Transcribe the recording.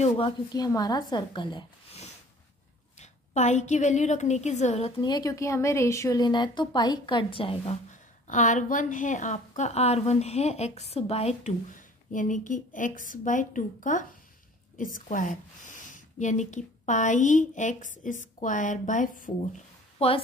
होगा क्योंकि हमारा सर्कल है। पाई की वैल्यू रखने की ज़रूरत नहीं है क्योंकि हमें रेशियो लेना है तो पाई कट जाएगा। R1 है आपका, R1 है x/2, यानी कि x/2 का स्क्वायर, यानी कि pi x square by 4। First.